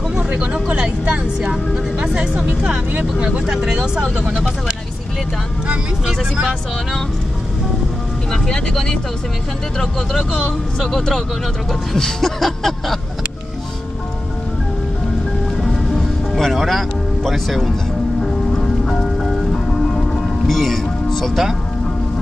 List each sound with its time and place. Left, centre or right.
0.3 s a sound: right
1.0 s speech: right
8.3 s speech: centre
15.6 s music: centre